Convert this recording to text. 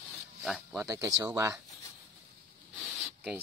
Rồi qua tới cây số 3. Cây.